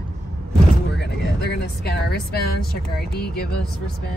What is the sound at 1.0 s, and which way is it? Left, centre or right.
Speech, left.